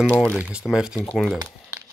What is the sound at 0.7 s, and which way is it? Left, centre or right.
Speech, centre.